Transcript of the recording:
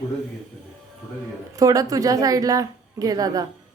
थोडं तुझ्या साईडला घे दादा.